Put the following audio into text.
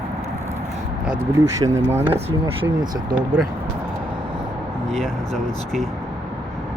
AdBlue ще нема на цій машині, це добре. Є заводський.